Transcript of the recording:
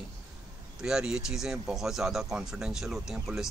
तो यार ये चीज़ें बहुत ज़्यादा कॉन्फिडेंशियल होती हैं पुलिस।